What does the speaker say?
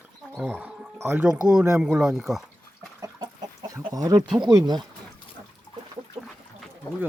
알 좀 꺼내 먹으려니까 자꾸 알을 품고 있네.